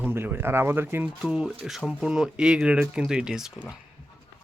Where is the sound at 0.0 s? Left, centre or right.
Right.